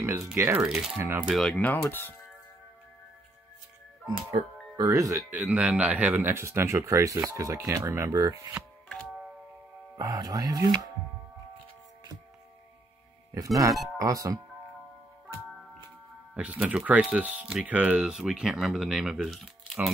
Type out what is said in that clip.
Is Gary, and I'll be like, no, it's, or is it? And then I have an existential crisis because I can't remember. Oh, do I have you? If not, awesome. Existential crisis because we can't remember the name of his own.